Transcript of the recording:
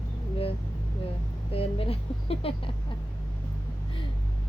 เออ เออ เตือนไปเลย